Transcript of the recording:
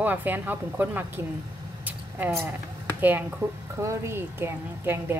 ราะว่าแฟนเฮาเป็นคนมักกินแกงเคอรี่ แกงแด